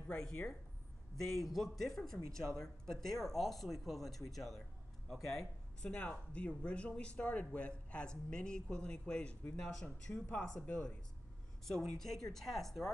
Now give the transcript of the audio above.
Right here, they look different from each other, but they are also equivalent to each other. Okay? So now, the original we started with has many equivalent equations. We've now shown two possibilities. So when you take your test, there are